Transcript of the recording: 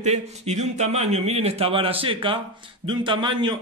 Y de un tamaño, miren esta vara seca, de un tamaño